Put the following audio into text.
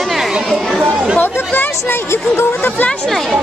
Hold the flashlight. You can go with the flashlight.